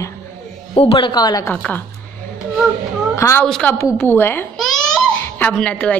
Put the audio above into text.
वो बड़का वाला काका, हाँ उसका पूपू है। अपना तो।